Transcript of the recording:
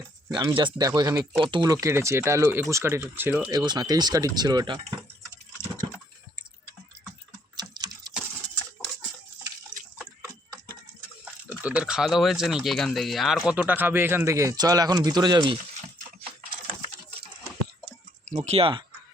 আমি জাস্ট দেখো এখানে কতগুলো কেটেছি। এটা হলো 21 কাঠির ছিল, 21 না 23 কাঠির ছিল এটা। তো তোদের খাওয়া দাওয়া হয়েছে নাকি এখান থেকে? আর কতটা খাবি এখান থেকে? চল এখন ভিতরে যাবি। মুখিয়া।